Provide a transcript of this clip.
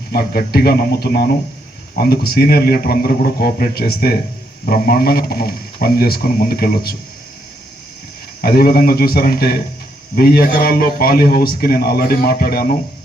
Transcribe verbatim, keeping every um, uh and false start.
నాకు గట్టిగా నమ్ముతున్నాను. అందుకు సీనియర్ లీడర్ అందరూ కూడా కోఆపరేట్ చేస్తే బ్రహ్మాండంగా మనం పని చేసుకొని ముందుకెళ్ళొచ్చు. అదేవిధంగా చూసారంటే వెయ్యి ఎకరాల్లో పాలీ హౌస్కి నేను ఆల్రెడీ మాట్లాడాను.